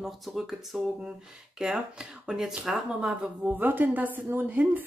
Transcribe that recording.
Noch zurückgezogen, gell? Und jetzt fragen wir mal, wo wird denn das nun hinführen?